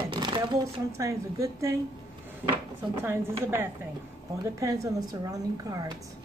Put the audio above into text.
The devil sometimes a good thing, sometimes it's a bad thing. All depends on the surrounding cards.